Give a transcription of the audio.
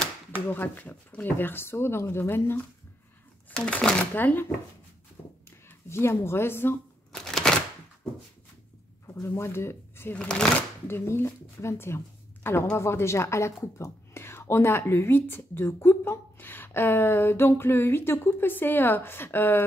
de l'oracle pour les Verseaux dans le domaine sentimental, vie amoureuse pour le mois de février 2021. Alors, on va voir déjà à la coupe. On a le 8 de coupe. Donc, le 8 de coupe, c'est